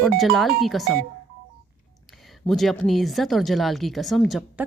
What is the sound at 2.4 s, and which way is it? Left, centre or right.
A woman's voice, centre.